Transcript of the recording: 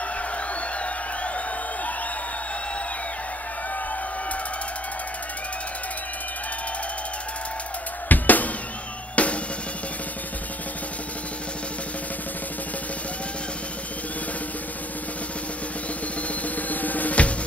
(no speech)